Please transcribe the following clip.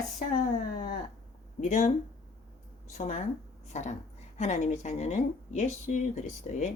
아싸! 믿음, 소망, 사랑. 하나님의 자녀는 예수 그리스도의.